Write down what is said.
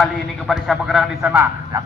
Kali ini kepada siapa gerang di sana?